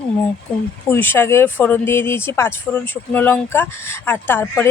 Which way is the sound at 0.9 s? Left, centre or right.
Centre.